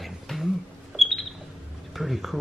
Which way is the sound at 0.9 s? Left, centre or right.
Centre.